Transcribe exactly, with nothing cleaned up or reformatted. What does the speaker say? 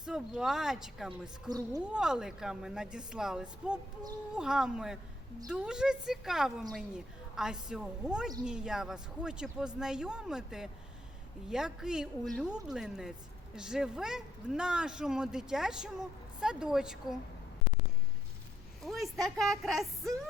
Собачками, з кроликами надіслали, з попугами. Дуже цікаво мені. А сьогодні я вас хочу познайомити, який улюбленець живе в нашому дитячому садочку. Ось така красуня.